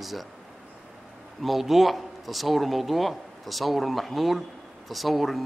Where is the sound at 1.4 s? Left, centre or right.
Centre.